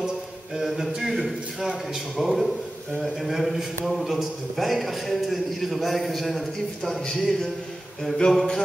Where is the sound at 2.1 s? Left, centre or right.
Centre.